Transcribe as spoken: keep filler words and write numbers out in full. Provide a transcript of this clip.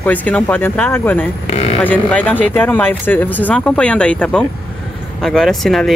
Coisa que não pode entrar água, né? A gente vai dar um jeito de arrumar e vocês, vocês vão acompanhando aí, tá bom? Agora sinalei.